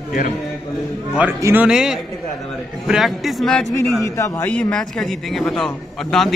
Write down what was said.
और इन्होंने practice match भी नहीं जीता भाई, ये मैच क्या जीतेंगे बताओ। और दांत।